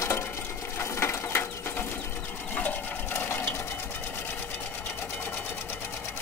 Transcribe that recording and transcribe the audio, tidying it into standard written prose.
(no speech)